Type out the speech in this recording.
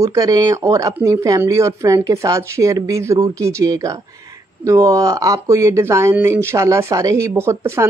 करें और अपनी फैमिली और फ्रेंड के साथ शेयर भी ज़रूर कीजिएगा। तो आपको ये डिज़ाइन इंशाल्लाह सारे ही बहुत पसंद।